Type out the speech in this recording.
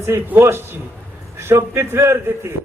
Цій площі, щоб підтвердити.